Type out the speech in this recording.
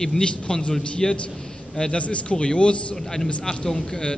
Eben nicht konsultiert. Das ist kurios und eine Missachtung.